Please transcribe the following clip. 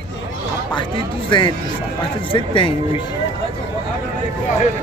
A partir de 200, a partir de 200 tem hoje.